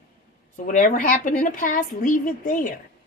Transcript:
So whatever happened in the past, leave it there.